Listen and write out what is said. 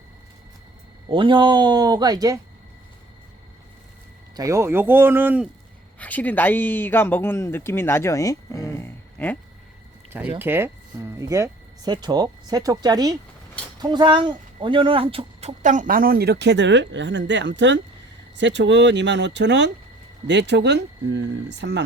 온효가 이제 자, 요거는 확실히 나이가 먹은 느낌이 나죠. 예? 예? 자, 그죠? 이렇게 이게 세 촉짜리 통상 온효는 한 촉당 10,000원 이렇게들 하는데 아무튼 세 촉은 25,000원, 네 촉은 3만.